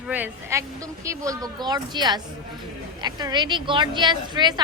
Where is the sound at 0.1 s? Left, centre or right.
Centre.